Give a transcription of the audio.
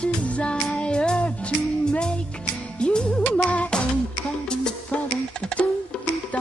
Desire to make you my own.